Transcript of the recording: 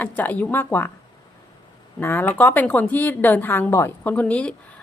จะอายุมากกว่า นะแล้วก็เป็นคนที่เดินทางบ่อย คนคนนี้